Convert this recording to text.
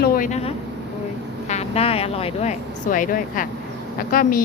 โรยนะคะโรยทานได้อร่อยด้วย สวยด้วยค่ะ แล้วก็มี